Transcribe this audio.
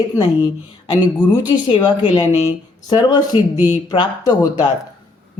नाही आणि गुरुची सेवा केल्याने सर्व सिद्धी प्राप्त होतात.